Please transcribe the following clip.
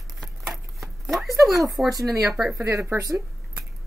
Why is the Wheel of Fortune in the upright for the other person?